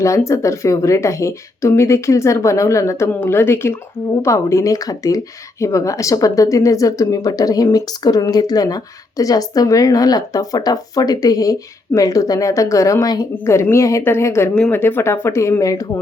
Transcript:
मुलांचं तर फेवरेट आहे. तुम्ही देखील जर बनवलं ना तर मुलं देखील खूप आवडीने खातील. हे बघा, अशा पद्धतीने जर तुम्ही बटर हे मिक्स करून घेतलं ना तर जास्त वेळ न लागता फटाफट इथे हे मेल्ट होतं. आणि आता गरम आहे, गरमी आहे, तर ह्या गरमीमध्ये फटाफट हे मेल्ट होऊन.